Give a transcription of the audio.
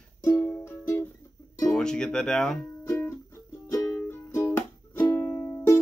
But once you get that down,